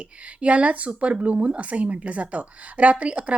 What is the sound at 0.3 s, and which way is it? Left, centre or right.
Speech, right.